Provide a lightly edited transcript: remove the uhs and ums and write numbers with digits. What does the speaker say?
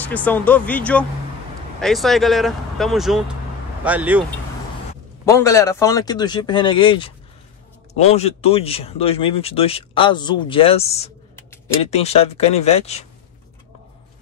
Descrição do vídeo. É isso aí, galera. Tamo junto. Valeu. Bom, galera, falando aqui do Jeep Renegade Longitude 2022 Azul Jazz. Ele tem chave canivete.